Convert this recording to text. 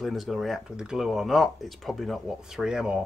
is going to react with the glue or not. It's probably not what 3M or